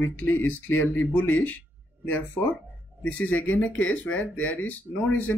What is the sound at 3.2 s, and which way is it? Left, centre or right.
Speech, left.